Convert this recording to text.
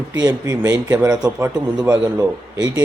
50 MP main కెమెరాతో పాటు ముందు భాగంలో 8.